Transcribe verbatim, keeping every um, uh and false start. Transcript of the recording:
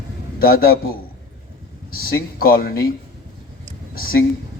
దాదాపు సింగ్ కాలనీ, సింగ్.